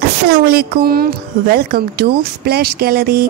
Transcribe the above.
അസ്സലാമു അലൈക്കും, welcome to splash gallery.